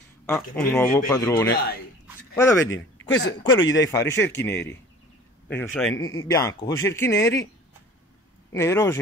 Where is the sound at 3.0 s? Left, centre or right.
Left.